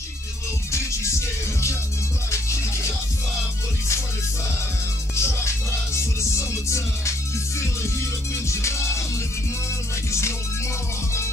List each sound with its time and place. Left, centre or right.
0.7 s music: left
2.3 s music: left
5.1 s music: left
8.5 s music: left